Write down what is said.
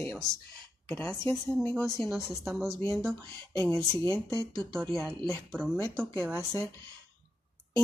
Gracias amigos y nos estamos viendo en el siguiente tutorial. Les prometo que va a ser.